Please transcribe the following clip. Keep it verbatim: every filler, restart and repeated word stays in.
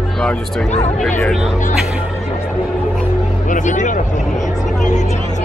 I'm just doing a video now. You want a video or a photo?